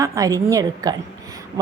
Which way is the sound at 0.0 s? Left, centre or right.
Centre.